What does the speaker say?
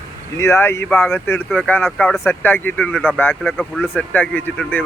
ഇനി ഇതാ ഈ ഭാഗത്ത് എടുത്ത് വെക്കാനൊക്കെ അവിടെ സെറ്റാക്കിയിട്ടുണ്ട് കേട്ടോ. ബാക്കിലൊക്കെ ഫുള്ള് സെറ്റാക്കി വെച്ചിട്ടുണ്ട്.